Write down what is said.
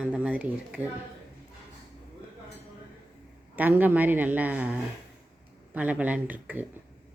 அந்த மாதிரி இருக்குது. தங்கம் மாதிரி நல்லா பளபளன்னு இருக்குது.